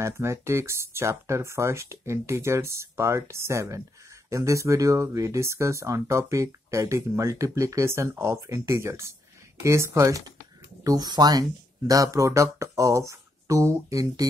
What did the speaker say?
Mathematics chapter 1st Integers part 7. In this video we discuss on topic that is multiplication of integers. Case first, to find the product of two